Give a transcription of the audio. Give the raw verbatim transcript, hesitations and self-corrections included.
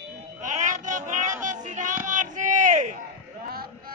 ଖାଡ଼ା ତ ଖାଡ଼ା ତ ସିଧା ମାରସି।